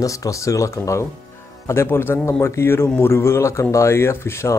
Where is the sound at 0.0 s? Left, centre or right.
Left.